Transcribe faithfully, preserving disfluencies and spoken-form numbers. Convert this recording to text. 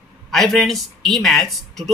Hi friends, E Maths.